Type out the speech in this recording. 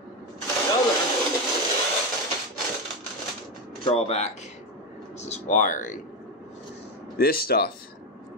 The other drawback is this wiring. This stuff.